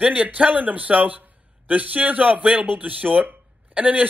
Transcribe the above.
Then they're telling themselves the shares are available to short, and then they're